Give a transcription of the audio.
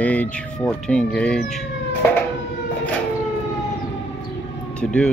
Gauge, 14 gauge, to do